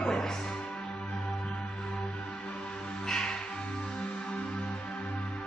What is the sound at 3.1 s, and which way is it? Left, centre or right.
Music, centre.